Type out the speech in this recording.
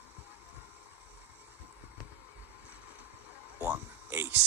1 ace.